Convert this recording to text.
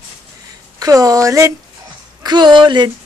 Crawling, crawling.